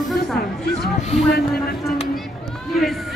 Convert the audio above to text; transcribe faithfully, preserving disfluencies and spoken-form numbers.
Soixante-six, Juan Martin, U S.